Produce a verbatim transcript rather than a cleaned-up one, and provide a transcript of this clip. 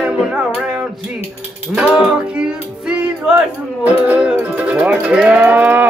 When I round G, more Q T's words and words. Fuck yeah!